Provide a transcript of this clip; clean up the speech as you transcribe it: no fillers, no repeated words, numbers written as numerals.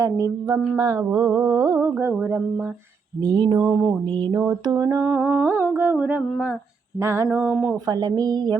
నివ్వమ్మ ఓ గౌరమ్మ, నీ నోము నేనోతునో గౌరమ్మ, నా నోము ఫలమీయ.